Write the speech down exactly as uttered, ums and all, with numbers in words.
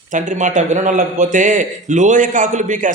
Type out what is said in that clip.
తండ్రి మాట విననలేకపోతే లోయ కాకులు బీకేస్తాయి.